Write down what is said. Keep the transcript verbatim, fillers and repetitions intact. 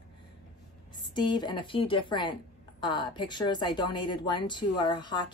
Steve in a few different uh, pictures. I donated one to our hockey.